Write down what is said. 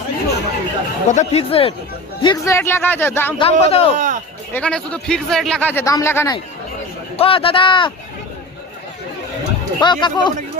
কত fix rate? Fix rate লেখা আছে, দাম কত? এখানে শুধু ফিক্স রেট লেখা আছে, দাম লেখা নাই। ও দাদা, ও কাকু।